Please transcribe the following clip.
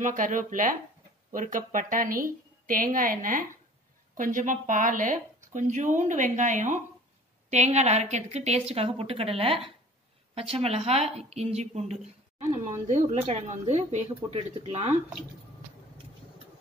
கருவேப்பிலை, ஒரு கப் பட்டாணி, தேங்காய் எண்ணெய், கொஞ்சமாக பால், கொஞ்சோண்டு வெங்காயம், தேங்காயில் அரைக்கிறதுக்கு டேஸ்ட்டுக்காக பொட்டுக்கடலை, பச்சை மிளகாய், இஞ்சி பூண்டு. நம்ம வந்து உருளைக்கிழங்கு வந்து வேக போட்டு எடுத்துக்கலாம்.